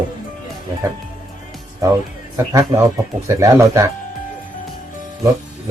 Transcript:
นะครับ เราสักพักเราพอปลูกเสร็จแล้วเราจะ ลด